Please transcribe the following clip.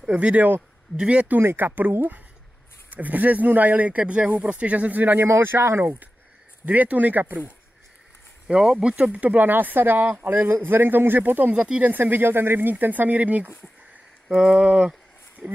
Video 2 tuny kaprů. V březnu najeli ke břehu, prostě, že jsem si na ně mohl šáhnout. 2 tuny kaprů. Jo, buď to byla násada, ale vzhledem k tomu, že potom za týden jsem viděl ten rybník, ten samý rybník.